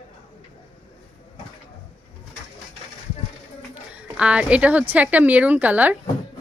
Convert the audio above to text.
আর এটা হচ্ছে একটা মেরুন কালার।